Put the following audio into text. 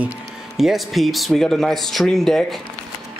Yes, peeps, we got a nice Stream Deck.